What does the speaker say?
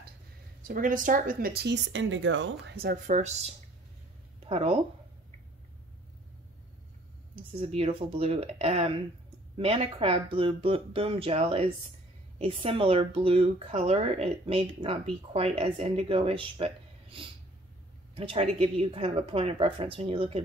So we're going to start with Matisse Indigo as our first puddle. This is a beautiful blue. Manna Crab Blue Boom Gel is a similar blue color. It may not be quite as indigo-ish, but I try to give you kind of a point of reference when you look at